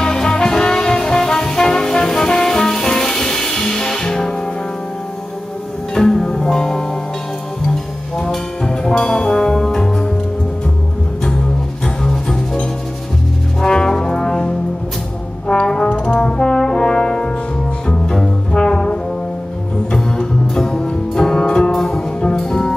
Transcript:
(no speech)